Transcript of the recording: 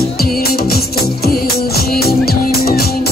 Или пустоты лжи.